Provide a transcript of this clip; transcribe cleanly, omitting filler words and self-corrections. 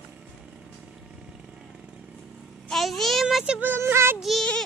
Ezi masih belum lagi.